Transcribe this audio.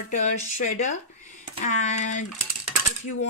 A shredder, and if you want.